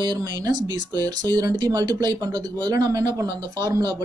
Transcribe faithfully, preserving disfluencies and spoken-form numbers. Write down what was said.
Minus b square. So இது ரெண்டுத்தையும் multiply பண்ணுறதுக்கு பதிலாக நம்ம என்ன பண்ணலாம்? அந்த ஃபார்முலா.